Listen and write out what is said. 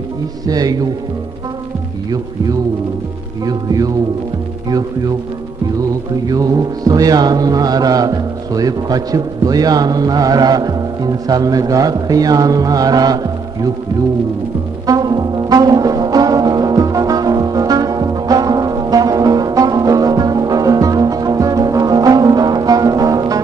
İse yuh, yuh yuh, yuh yuh, yuh yuh, yuh yuh soyanlara, soyup kaçıp doyanlara, insanlığa kıyanlara, yuh yuh.